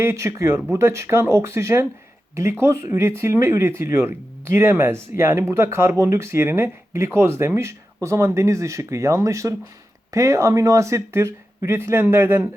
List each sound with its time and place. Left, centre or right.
0.0 s speech: right